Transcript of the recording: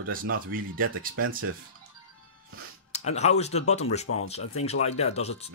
That's not really that expensive. And how is the button response and things like that? Does it